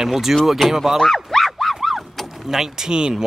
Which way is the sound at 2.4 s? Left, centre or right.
Centre.